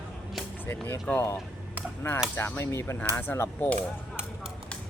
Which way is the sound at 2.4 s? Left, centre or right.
Left.